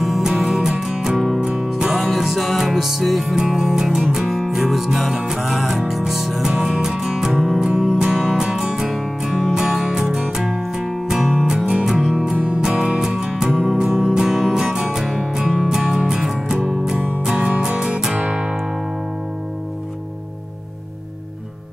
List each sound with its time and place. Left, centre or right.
0.0 s music: centre